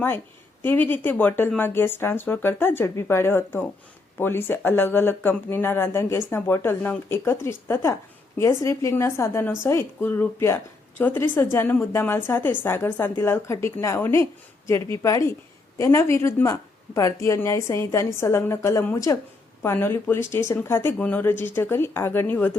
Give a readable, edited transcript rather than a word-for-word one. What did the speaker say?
તેવી રીતે બોટલમાં ગેસ ટ્રાન્સફર કરતા ઝડપી પાડ્યો હતો. પોલીસે અલગ અલગ કંપનીના રાંધણ ગેસના બોટલ નંગ 31 તથા ગેસ રિફિલિંગના સાધનો સહિત કુલ રૂપિયા 34,000ના મુદ્દામાલ સાથે સાગર શાંતિલાલ ખટીકનાઓને ઝડપી પાડી તેના વિરુદ્ધમાં ભારતીય ન્યાય સંહિતાની સંલગ્ન કલમ મુજબ પાનોલી પોલીસ સ્ટેશન ખાતે ગુનો રજીસ્ટર કરી આગળની વધુ.